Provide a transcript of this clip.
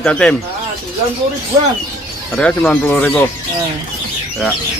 Jatim. 90 ribuan. Harga 90.000. Ya.